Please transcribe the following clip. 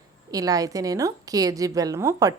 ఇలా అయితే నేను కేజీ బెల్లము పట్టు.